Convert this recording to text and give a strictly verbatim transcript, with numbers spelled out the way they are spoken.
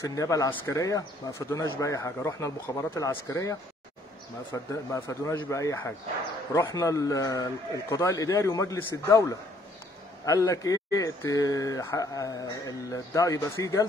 في النيابة العسكرية ما افادوناش باي حاجة، رحنا المخابرات العسكرية ما أفاد... ما افادوناش باي حاجة، رحنا ال- القضاء الإداري ومجلس الدولة قال لك إيه ت... ح- الدعوة يبقى في جلسه.